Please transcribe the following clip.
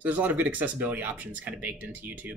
So there's a lot of good accessibility options kind of baked into YouTube.